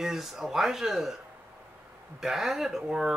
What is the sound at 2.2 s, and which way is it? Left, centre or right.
Speech, centre.